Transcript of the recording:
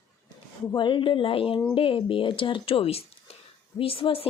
World lion day 2024. વિશ્વ.